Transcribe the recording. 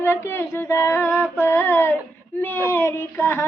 के जुदा पर मेरी कहानी।